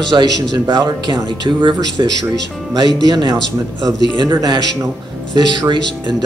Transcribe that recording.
Organizations in Ballard County, Two Rivers Fisheries, made the announcement of the International Fisheries and